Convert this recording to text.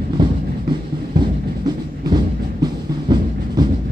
(no speech)